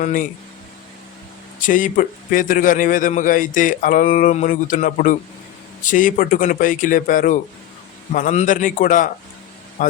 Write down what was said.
చేయి పేతురు గారిని ఏ విధముగా అయితే అలలలో మునుగుతున్నప్పుడు చేయి పట్టుకొని పైకి లేపారు, మనందరినీ కూడా ఆ.